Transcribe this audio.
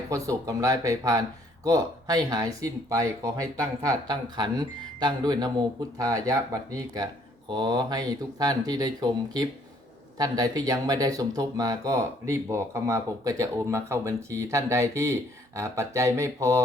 ข้อโศกกำไรภัยพานก็ให้หายสิ้นไปขอให้ตั้งธาตุตั้งขันธ์ตั้งด้วยนะโมพุทธายะบัดนี้กะขอให้ทุกท่านที่ได้ชมคลิป ท่านใดที่ยังไม่ได้สมทบมาก็รีบบอกเข้ามาผมก็จะโอนมาเข้าบัญชี ท่านใดที่ปัจจัยไม่พอ